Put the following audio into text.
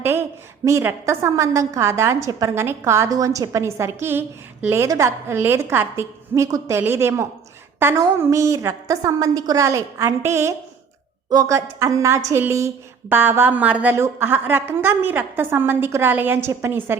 అంటే మీ రక్త సంబంధం కాదా అని చెప్పాను కానీ కాదు అని చెప్పనేసరికి లేదు కార్తీక్, మీకు తెలియదేమో, తను మీ రక్త సంబంధికురాలే, అంటే ఒక అన్న చెల్లి బావ మరదలు ఆ రకంగా మీ రక్త సంబంధికురాలే అని చెప్పనేసరికి.